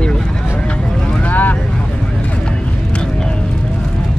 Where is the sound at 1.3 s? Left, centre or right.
Left.